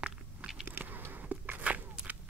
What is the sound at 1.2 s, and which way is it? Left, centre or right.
Dog, right.